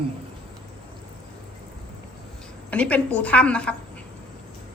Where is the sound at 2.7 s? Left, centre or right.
Centre.